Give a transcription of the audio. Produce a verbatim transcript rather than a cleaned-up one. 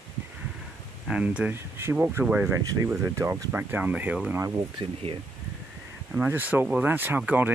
And uh, she walked away eventually with her dogs back down the hill, and I walked in here. And I just thought, well, that's how God